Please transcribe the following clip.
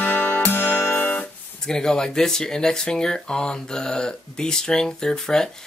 It's going to go like this, your index finger on the B string, 3rd fret,